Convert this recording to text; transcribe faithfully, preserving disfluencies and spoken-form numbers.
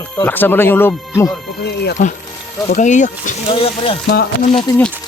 Laksan mo lang yung loob mo. Huwag kang iiyak. Ha? Huwag kang iiyak. Ma, ano natin yun?